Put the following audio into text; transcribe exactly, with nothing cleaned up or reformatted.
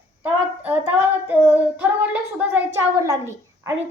तेव्हा तेव्हा थरवडले सुद्धा जायची आवड लागली आणि.